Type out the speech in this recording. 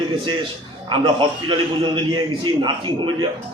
গেছে, আমরা হসপিটালে পর্যন্ত নিয়ে গেছি, নার্সিংহোমে।